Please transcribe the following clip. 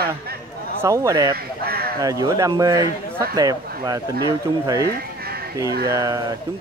xấu và đẹp, giữa đam mê sắc đẹp và tình yêu chung thủy thì chúng.